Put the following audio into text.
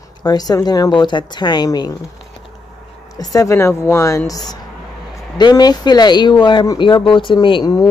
Or something about a timing. Seven of Wands. They may feel like you're about to make